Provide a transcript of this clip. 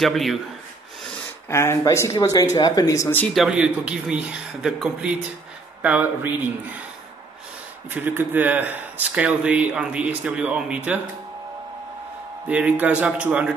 And basically what's going to happen is on CW it will give me the complete power reading. If you look at the scale there on the SWR meter, there it goes up to 100.